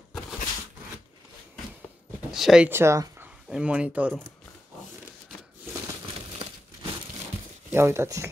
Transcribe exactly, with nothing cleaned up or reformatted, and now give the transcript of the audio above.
Și aici e monitorul. Ia uitați-l.